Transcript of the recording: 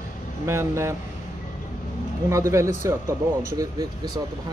Men hon hade väldigt söta barn, så vi sa att de här